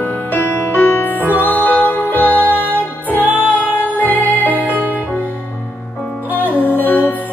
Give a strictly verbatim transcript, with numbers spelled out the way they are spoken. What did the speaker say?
For my darling, I love.